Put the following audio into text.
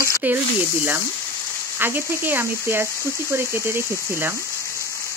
তেল দিয়ে দিলাম। আগে থেকে আমি পেঁয়াজ কুচি করে কেটে রেখেছিলাম।